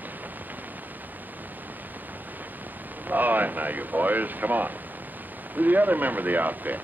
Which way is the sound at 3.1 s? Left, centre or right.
Right.